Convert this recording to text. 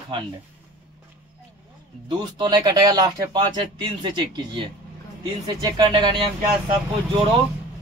खंड। 2 तो नहीं कटेगा, लास्ट है 5 है, 3 से चेक कीजिए। 3 से चेक करने का नियम क्या है, सबको जोड़ो।